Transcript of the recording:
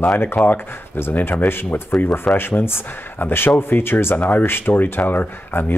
9 o'clock, there's an intermission with free refreshments, and the show features an Irish storyteller and